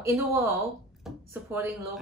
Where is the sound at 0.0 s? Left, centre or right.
Centre.